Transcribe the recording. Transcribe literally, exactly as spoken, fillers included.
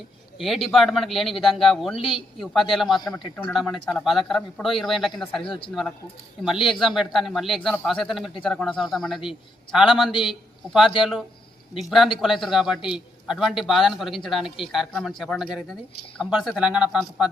ఏ డిపార్ట్మెంట్కి లేని విధంగా ఓన్లీ ఈ ఉపాధ్యాయులు మాత్రమే టెట్ ఉండడం అనేది చాలా బాధాకరం. ఇప్పుడు ఇరవై ఏళ్ళ కింద సర్వీస్ వచ్చింది వాళ్ళకు. నేను మళ్ళీ ఎగ్జామ్ పెడతాను, మళ్ళీ ఎగ్జామ్ పాస్ అయితే మీరు టీచర్ కొనసాగుతాం అనేది చాలామంది ఉపాధ్యాయులు దిగ్భ్రాంతి కోలవుతారు. కాబట్టి అటువంటి బాధను తొలగించడానికి ఈ కార్యక్రమాన్ని చేపట్టడం జరుగుతుంది. కంపల్సరీ తెలంగాణ ప్రాంత ఉపాధ్యాయులు.